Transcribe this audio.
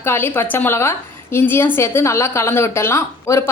தக்காளி, பச்சை மிளகா, இஞ்சியும் சேர்த்து நல்லா கலந்து விட்டுடலாம். ஒரு